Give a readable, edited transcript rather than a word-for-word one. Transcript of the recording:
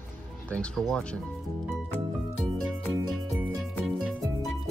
Thanks for watching.